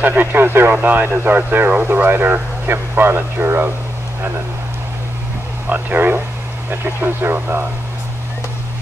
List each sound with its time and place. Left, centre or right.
0.0 s speech: right
5.7 s speech: right